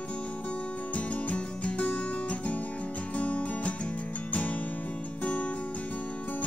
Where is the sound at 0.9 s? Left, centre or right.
Left.